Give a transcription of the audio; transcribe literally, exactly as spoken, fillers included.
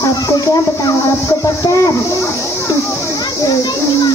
आपको क्या बताऊं, आपको पता है।